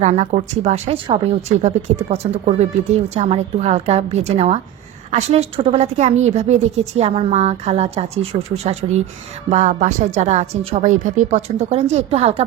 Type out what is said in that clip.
রান্না করছি বাসায়, সবাই হচ্ছে এভাবে খেতে পছন্দ করবে বেঁধে হচ্ছে আমার একটু হালকা ভেজে নেওয়া। আসলে ছোটোবেলা থেকে আমি এভাবেই দেখেছি আমার মা, খালা, চাচি, শ্বশুর শাশুড়ি বা বাসায় যারা আছেন সবাই এভাবেই পছন্দ করেন যে একটু হালকা।